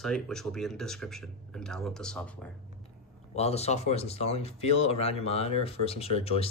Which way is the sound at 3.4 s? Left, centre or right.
Left.